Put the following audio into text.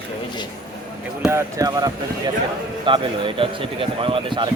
এই যে এগুলা হচ্ছে আবার আপনার ঠিক আছে টাবেলো, এটা হচ্ছে ঠিক আছে বাংলাদেশ আরেক।